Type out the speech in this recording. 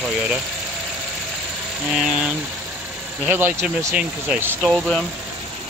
Toyota. And the headlights are missing because I stole them.